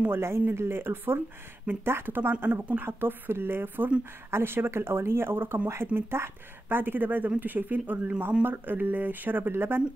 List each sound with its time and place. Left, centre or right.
0.1 s speech: right